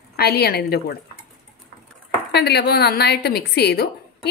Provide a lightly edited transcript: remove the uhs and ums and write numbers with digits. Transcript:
അലിയണം ഇതിന്റെ കൂടെ. കണ്ടില്ലേ? അപ്പോൾ നന്നായിട്ട് മിക്സ് ചെയ്തു.